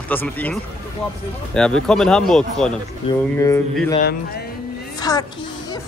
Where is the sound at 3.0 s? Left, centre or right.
Centre.